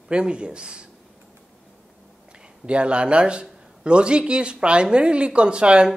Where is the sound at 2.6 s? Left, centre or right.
Right.